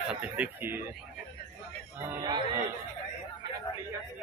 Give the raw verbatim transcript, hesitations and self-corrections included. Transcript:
दिखाते हैं, देखिए। हाँ हाँ।